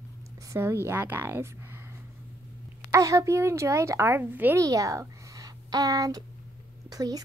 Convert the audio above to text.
So yeah, guys. I hope you enjoyed our video. And please